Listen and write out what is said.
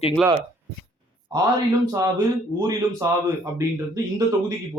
ஓகேங்களா? ஆறிலும் சாவு ஊரிலும் சாவு அப்படின்றது இந்த தொகுதிக்கு.